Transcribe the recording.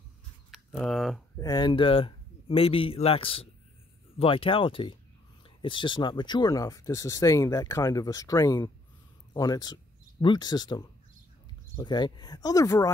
And maybe lacks vitality. It's just not mature enough to sustain that kind of a strain on its root system. Okay. Other varieties.